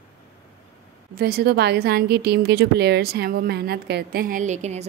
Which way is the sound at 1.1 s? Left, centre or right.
Right.